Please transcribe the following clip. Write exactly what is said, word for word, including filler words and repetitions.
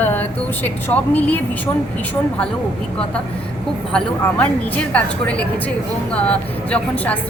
তো সে সব মিলিয়ে ভীষণ ভীষণ ভালো অভিজ্ঞতা, খুব ভালো আমার নিজের কাজ করে লেগেছে। এবং আহ, যখন শাস্ত্রী।